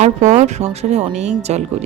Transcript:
তারপর সংসারে অনেক জল করি।